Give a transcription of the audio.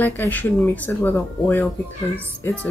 Like I should mix it with the oil because it's